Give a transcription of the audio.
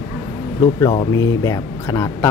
รูปหล่อมีแบบขนาดตั้ง